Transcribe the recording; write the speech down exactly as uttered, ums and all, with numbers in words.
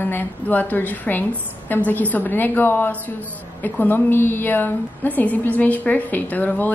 Né, do ator de Friends. Temos aqui sobre negócios, economia, assim, simplesmente perfeito. Agora eu vou